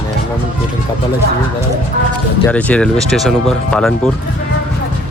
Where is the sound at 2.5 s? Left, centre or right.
Centre.